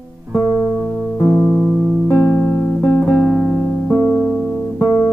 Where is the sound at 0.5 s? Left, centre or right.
Centre.